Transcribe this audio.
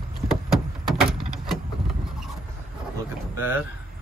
Look at the bed.